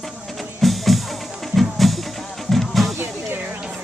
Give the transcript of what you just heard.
Get there.